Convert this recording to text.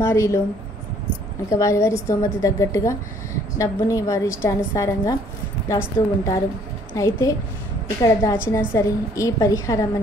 అల్మారీలో ఇంకా వారి వారి స్తోమత తగ్గట్టుగా డబ్బుని వారి ఇష్టానుసారంగా దాస్తూ ఉంటారు. అయితే ఇక్కడ దాచినా సరే ఈ పరిహారం.